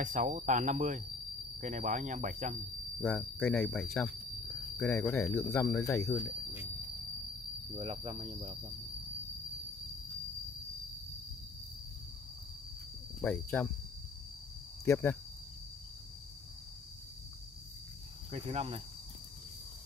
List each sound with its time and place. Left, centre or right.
0.0 s speech: right
3.0 s speech: centre
6.1 s speech: centre
7.7 s cricket: right
13.2 s speech: centre
14.9 s speech: centre
18.3 s cricket: right